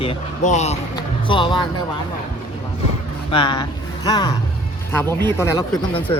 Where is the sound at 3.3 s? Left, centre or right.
Centre.